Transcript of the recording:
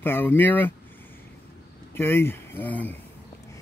Power mirror. Okay.